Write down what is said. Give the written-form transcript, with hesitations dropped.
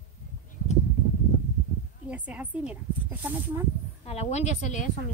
Y haces así, mira. Préstame tu mano. A la Wendy hacerle eso, mira.